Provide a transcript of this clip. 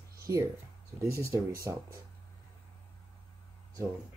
here. So this is the result. So